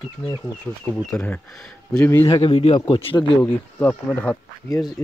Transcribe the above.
कितने खूबसूरत कबूतर हैं। मुझे उम्मीद है कि वीडियो आपको अच्छी लगी होगी। तो आपको मैं दिखा ये।